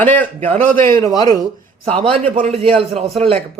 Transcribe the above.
జ్ఞానోదయమైన వారు సామాన్య పనులు చేయాల్సిన అవసరం లేకపోయింది.